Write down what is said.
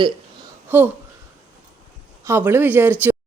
ഹോ, അവള് വിചാരിച്ചു.